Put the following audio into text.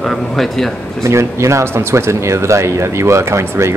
I have no idea. I mean, you announced on Twitter, didn't you, the other day that you were coming to the league.